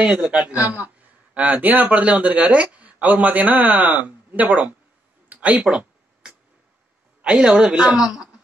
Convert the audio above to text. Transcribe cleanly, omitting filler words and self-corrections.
இதுல காட்டிருக்காங்க. தீனா படத்துல வந்திருக்காரு அவர். பாத்தீங்கன்னா இந்த படம் ஐ படம், ஐல அவர் வில்லன்.